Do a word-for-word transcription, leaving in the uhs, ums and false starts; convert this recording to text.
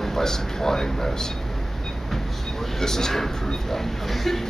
By supplying medicine. This is gonna prove that.